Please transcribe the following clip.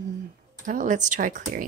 Well, let's try clearing.